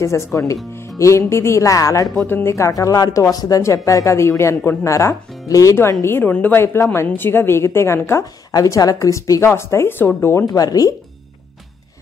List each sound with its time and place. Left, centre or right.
0.0 s speech: left
2.1 s speech: left
6.1 s a woman's voice: left
8.5 s a woman's voice: left
9.4 s speech: left
10.4 s a woman's voice: left